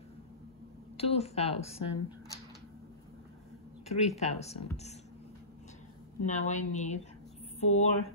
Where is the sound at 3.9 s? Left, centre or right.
Left.